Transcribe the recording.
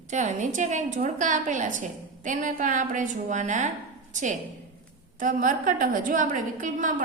ચાલો, નીચે કંઈક જોડકા આપેલા છે, તેને પણ આપણે જોવાના છે. તો મર્કટ, હજુ આપણે વિકલ્પમાં પણ.